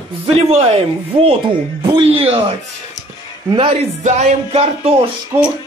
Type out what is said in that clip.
Заливаем воду, блять! Нарезаем картошку.